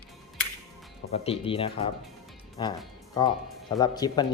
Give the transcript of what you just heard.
ปกติดีนะครับ ก็สำหรับคลิปวัน